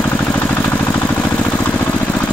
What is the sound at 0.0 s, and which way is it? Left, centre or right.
Vehicle, centre.